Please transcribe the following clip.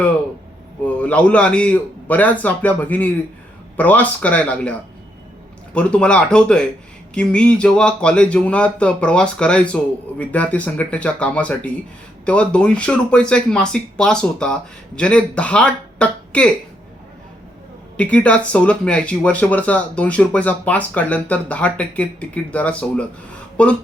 लावलं आणि बऱ्याच आपल्या भगिनी प्रवास करायला लागल्या. परंतु मला आठवतंय की मी जेव्हा कॉलेज जीवनात प्रवास करायचो विद्यार्थी संघटनेच्या कामासाठी, तेव्हा 200 रुपयाचा एक मासिक पास होता, ज्याने 10% तिकिटात सवलत मिळायची. वर्षभराचा 200 रुपयाचा पास काढल्यानंतर 10% तिकीट दरात सवलत. परंतु